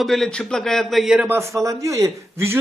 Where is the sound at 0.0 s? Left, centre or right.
Centre.